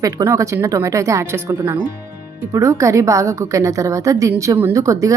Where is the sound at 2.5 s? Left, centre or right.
Right.